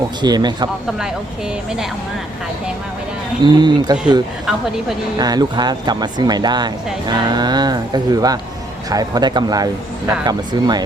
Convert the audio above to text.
โอเคไหมครับ ออกกำไรโอเค ไม่ได้เอามาก ขายแพงมากไม่ได้ อืมก็คือ เอาพอดีพอดี ลูกค้ากลับมาซื้อใหม่ได้ ใช่ใช่ ก็คือว่าขายพอได้กำไรแล้วกลับมาซื้อใหม่